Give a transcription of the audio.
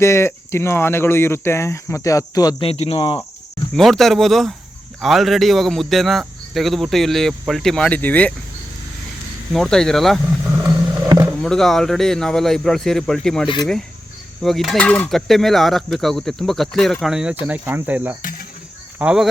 ತಿನ್ನೋ ಆನೆಗಳು ಇರುತ್ತೆ, ಮತ್ತು 10-15 ತಿನ್ನೋ. ನೋಡ್ತಾ ಇರ್ಬೋದು, ಆಲ್ರೆಡಿ ಇವಾಗ ಮುದ್ದೆನ ತೆಗೆದುಬಿಟ್ಟು ಇಲ್ಲಿ ಪಲ್ಟಿ ಮಾಡಿದ್ದೀವಿ. ನೋಡ್ತಾ ಇದ್ದೀರಲ್ಲ, ನಮ್ಮ ಹುಡುಗ ಆಲ್ರೆಡಿ ನಾವೆಲ್ಲ ಇಬ್ಬರಲ್ಲಿ ಸೇರಿ ಪಲ್ಟಿ ಮಾಡಿದ್ದೀವಿ. ಇವಾಗ ಇದನ್ನ ಈ ಒಂದು ಕಟ್ಟೆ ಮೇಲೆ ಆರಾಕಬೇಕಾಗುತ್ತೆ. ತುಂಬ ಕತ್ತಲೆ ಇರೋ ಕಾರಣದಿಂದ ಚೆನ್ನಾಗಿ ಕಾಣ್ತಾ ಇಲ್ಲ. ಆವಾಗ.